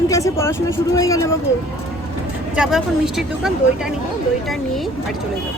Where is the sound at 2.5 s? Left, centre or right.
Centre.